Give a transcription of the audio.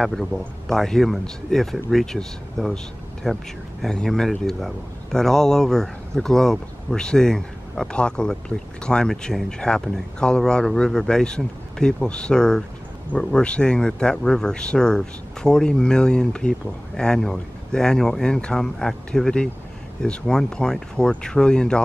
Habitable by humans if it reaches those temperatures and humidity levels. But all over the globe, we're seeing apocalyptic climate change happening. Colorado River Basin, people served, we're seeing that that river serves 40 million people annually. The annual income activity is $1.4 trillion.